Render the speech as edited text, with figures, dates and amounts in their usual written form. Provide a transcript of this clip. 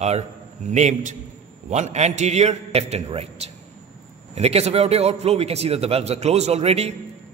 Are named one anterior, left and right. In the case of aortic outflow, we can see that the valves are closed already.